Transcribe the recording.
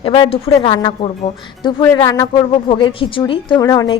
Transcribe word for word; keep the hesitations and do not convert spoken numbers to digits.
এবার দুপুরে রান্না করব। দুপুরে রান্না করব ভোগের খিচুড়ি। তোমরা অনেক।